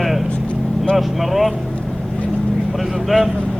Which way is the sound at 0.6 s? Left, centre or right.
Centre.